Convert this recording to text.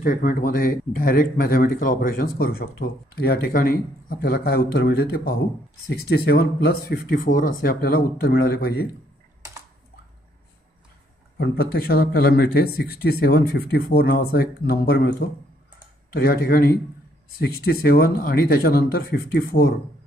स्टेटमेंटमध्ये direct mathematical operations करू शकतो. तर या ठिकाणी आपल्याला काय उत्तर मिळते ते पाहू. 67 + 54 असे आपल्याला उत्तर मिळाले पाहिजे, पण प्रत्यक्षात आपल्याला मिळते 6754 नावाचा एक नंबर मिळतो. तर या ठिकाणी 67 आणि त्याच्यानंतर 54.